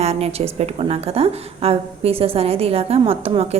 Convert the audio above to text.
Marinate చేసి పెట్టుకున్నాం కదా, ఆ పీసెస్ అనేది ఇలాగా మొత్తం ఒకే.